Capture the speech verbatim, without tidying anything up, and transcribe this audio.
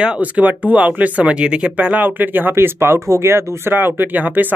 उसके बाद to outlet समझिए। देखिए पहला आउटलेट यहाँ पे स्पाउट हो गया, दूसरा आउटलेट यहाँ पे।